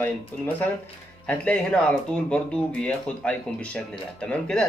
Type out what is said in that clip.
Phone مثلا، هتلاقي هنا على طول برضو بياخد icon بالشكل ده. تمام كده.